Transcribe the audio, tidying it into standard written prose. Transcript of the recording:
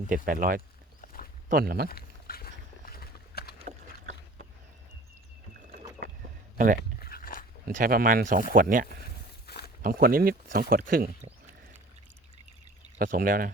700-800 ต้นละมั้ง นั่นแหละ มันใช้ประมาณ2 ขวดเนี่ย2 ขวดนิดๆ2 ขวดครึ่ง ผสมแล้วนะ